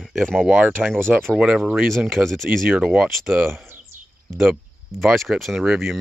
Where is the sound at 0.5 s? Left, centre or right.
Right.